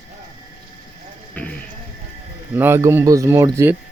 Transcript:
নয় গম্বুজ মসজিদ।